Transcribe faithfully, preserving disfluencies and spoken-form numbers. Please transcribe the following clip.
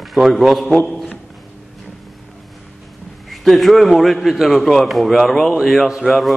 Той Господ ще чуе молитвите на той е повярвал и аз вярвам.